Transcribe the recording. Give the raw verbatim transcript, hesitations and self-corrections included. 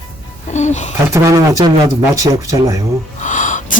발톱 하나만 잘라도 마취해갖고 잘라요.